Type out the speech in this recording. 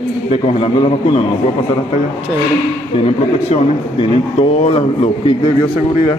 Descongelando las vacunas, no puede pasar hasta allá. Chévere. Tienen protecciones, tienen todos los kits de bioseguridad.